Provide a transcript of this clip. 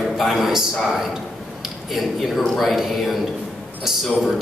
By my side, and in her right hand, a silver